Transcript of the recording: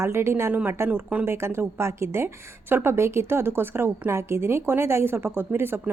Already ನಾನು mutton ಹುರ್ಕೊಳ್ಬೇಕಂದ್ರೆ ಉಪ್ಪು ಹಾಕಿದ್ದೆ, ಸ್ವಲ್ಪ ಬೇಕಿತ್ತು, ಅದಕ್ಕೋಸ್ಕರ ಉಪ್ಪನ್ನ ಹಾಕಿದ್ದೀನಿ. ಕೊನೆಯದಾಗಿ ಸ್ವಲ್ಪ ಕೊತ್ತಂಬರಿ ಸೊಪ್ಪನ್ನ.